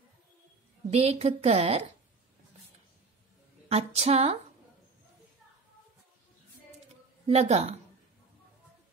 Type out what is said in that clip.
देखकर अच्छा लगा.